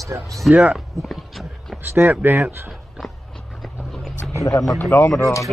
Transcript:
Steps. Yeah. Stamp dance. Could have had my pedometer on.